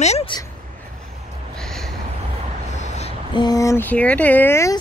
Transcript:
And here it is.